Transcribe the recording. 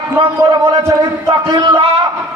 নম্বরে বলেছেন ইত্তাকিল্লাহ।